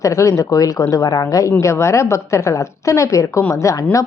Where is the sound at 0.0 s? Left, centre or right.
Left.